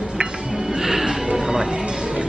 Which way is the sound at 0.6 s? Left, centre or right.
Centre.